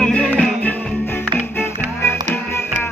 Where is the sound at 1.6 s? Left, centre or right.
Left.